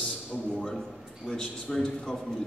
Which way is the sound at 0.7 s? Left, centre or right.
Centre.